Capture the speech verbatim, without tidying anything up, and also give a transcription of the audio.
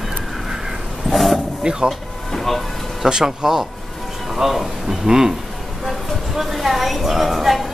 你好。你好。早上好。好。嗯哼。